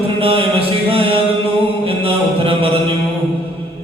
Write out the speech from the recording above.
പുത്രനായ മശീഹായാകുന്നു എന്ന് ഉത്തരം പറഞ്ഞു.